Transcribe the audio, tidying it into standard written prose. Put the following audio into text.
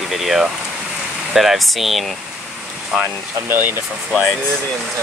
Video that I've seen on a million different flights.